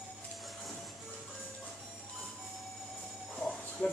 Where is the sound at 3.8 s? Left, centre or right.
Left.